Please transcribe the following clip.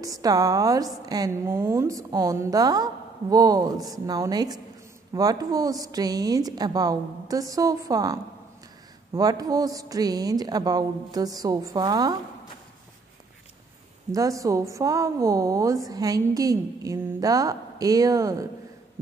Stars and moons on the walls. Now next, what was strange about the sofa? What was strange about the sofa? The sofa was hanging in the air.